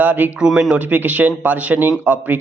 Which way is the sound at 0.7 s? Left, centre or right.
Right.